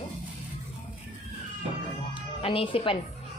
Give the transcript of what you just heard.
อันนี้สิเป็น